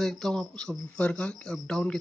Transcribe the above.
देखता हूँ आपको सबवूफर का अप डाउन।